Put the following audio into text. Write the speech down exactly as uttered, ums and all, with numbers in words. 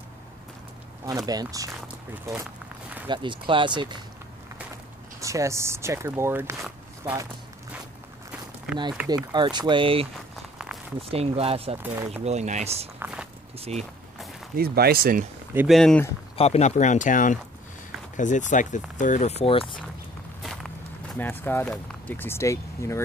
On a bench. Pretty cool. Got these classic chess checkerboard spots. Nice big archway. The stained glass up there is really nice to see. These bison, they've been popping up around town because it's like the third or fourth mascot of Dixie State University.